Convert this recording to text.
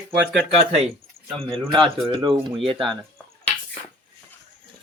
પાંચ કટકા થઈ તો મેલું ના જોયેલો હું મુએ તાને.